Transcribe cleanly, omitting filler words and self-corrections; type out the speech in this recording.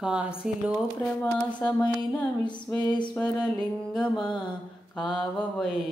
కాశీలో ప్రవాసమైన విశ్వేశ్వరలింగమా కావవై.